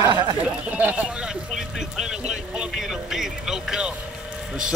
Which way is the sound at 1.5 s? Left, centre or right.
Centre.